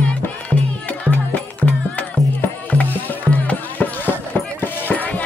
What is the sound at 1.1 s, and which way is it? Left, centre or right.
Music, left.